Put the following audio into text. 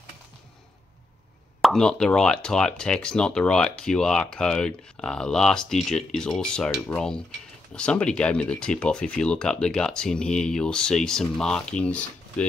Not the right type text, not the right QR code. Last digit is also wrong. Now, somebody gave me the tip off. If you look up the guts in here, you'll see some markings.